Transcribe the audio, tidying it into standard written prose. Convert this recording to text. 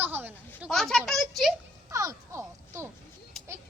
হবে না, একটু কম 5,000 টাকা দিচ্ছি। তো।